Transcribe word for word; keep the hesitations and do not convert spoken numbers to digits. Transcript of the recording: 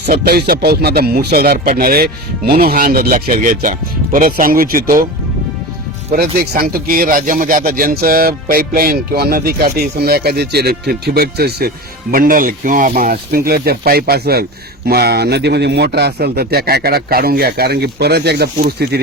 सत्तावीसचा पाऊस मात्र मुसळधार पडणार आहे, म्हणून हा अंदाज लक्षात घ्यायचा. परत सांगू इच्छितो, परत एक सांगतो की राज्यामध्ये आता ज्यांचं पाईपलाईन किंवा नदीकाठी समजा एखाद्याचे ठिबकचं बंडल किंवा स्प्रिंकलरचे पाईप असेल, म- नदीमध्ये मोटर असेल, तर त्या काय करा, काढून घ्या, कारण की परत एकदा पूरस्थिती.